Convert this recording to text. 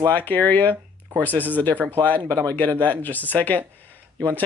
Slack area. Of course, this is a different platen, but I'm going to get into that in just a second. You want to